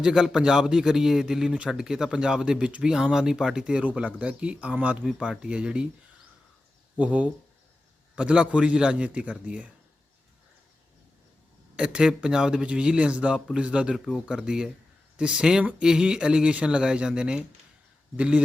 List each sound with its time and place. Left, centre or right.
0.0 s speech: centre
6.9 s speech: centre
11.8 s speech: centre
13.9 s speech: centre
14.3 s speech: centre